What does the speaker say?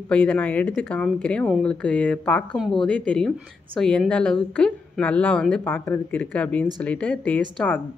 இப்போ இதை நான் எடுத்து காமிக்கிறேன், உங்களுக்கு பார்க்கும்போதே தெரியும். ஸோ எந்த அளவுக்கு நல்லா வந்து பார்க்குறதுக்கு இருக்குது அப்படின்னு சொல்லிட்டு டேஸ்ட்டும்.